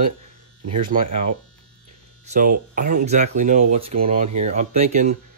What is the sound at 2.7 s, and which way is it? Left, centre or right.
Speech, right.